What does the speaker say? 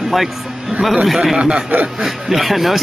Like moving. Yeah, no.